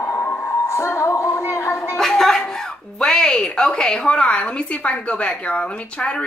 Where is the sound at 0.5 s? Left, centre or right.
Left.